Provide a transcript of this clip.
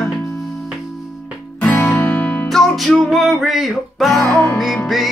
Don't you worry about me,